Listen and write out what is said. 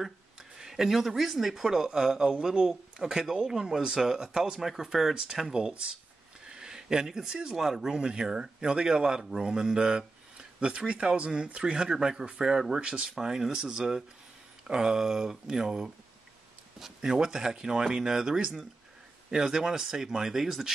And you know, the reason they put a little, okay, the old one was 1,000 microfarads, 10 volts. And you can see there's a lot of room in here. You know, they got a lot of room, and the 3,300 microfarad works just fine. And this is a, you know, what the heck, you know, I mean, the reason, you know, they want to save money. They use the